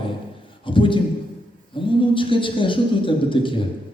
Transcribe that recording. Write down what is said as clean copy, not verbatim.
А потім, а ну, чекай, чекай, що тут у тебе таке?